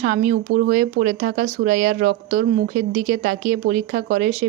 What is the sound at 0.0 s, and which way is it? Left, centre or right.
A woman's voice, right.